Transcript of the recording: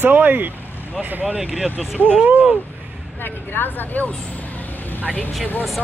Aí. Nossa, mó alegria, tô super agitado. É que graças a Deus a gente chegou só.